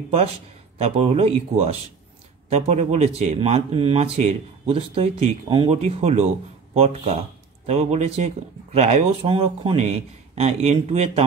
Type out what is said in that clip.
Pass, তারপর হলো equals. তারপরে বলেছে মাছের উদস্থৈতিক অঙ্গটি হলো পটকা। তারপর বলেছে ক্রায়ো সংরক্ষণে N2 এর।